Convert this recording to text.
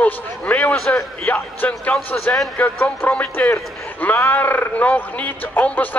Meeuwissen, ja, zijn kansen zijn gecompromitteerd, maar nog niet onbestaand.